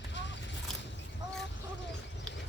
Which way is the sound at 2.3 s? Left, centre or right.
Centre.